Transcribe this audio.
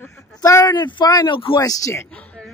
Third and final question.